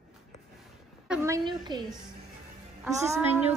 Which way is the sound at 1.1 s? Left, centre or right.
Centre.